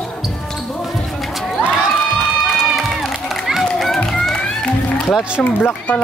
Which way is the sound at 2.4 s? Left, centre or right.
Centre.